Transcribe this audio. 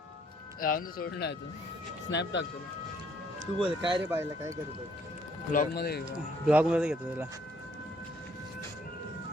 राहून सोड नाही तू स्नॅप टाकतो. तू बोल, काय रे बायला काय करतो? ब्लॉग मध्ये. ब्लॉगमध्ये घेतो तुला.